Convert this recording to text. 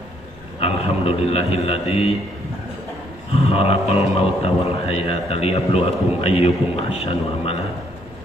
Alhamdulillahilladzi khalaqal mauta wal hayata liyabluwakum ayyukum ahsanu amala.